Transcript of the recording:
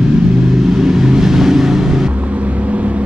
(no speech)